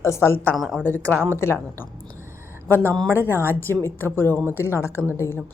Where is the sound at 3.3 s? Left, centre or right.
Left.